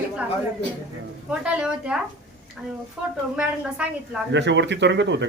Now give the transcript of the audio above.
मोठाल्या होत्या आणि फोटो मॅडमला सांगितलं आम्ही. जसे वरती तरंगत होत्या.